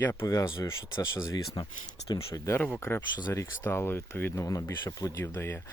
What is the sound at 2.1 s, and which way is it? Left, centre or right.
Speech, left.